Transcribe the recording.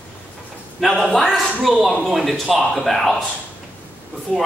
Now, the last rule I'm going to talk about before